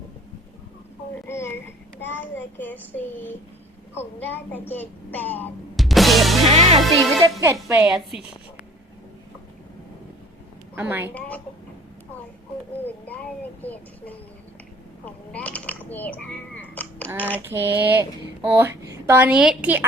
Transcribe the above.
คนอื่นได้แต่เกรด4ผมได้แต่เกรด8 เกรด5สิไม่ใช่เกรด8สิ เอาไหม ผมได้แต่ คนอื่นได้แต่เกรด4ผมได้เกรด5 โอเค โอ้ยตอนนี้ที่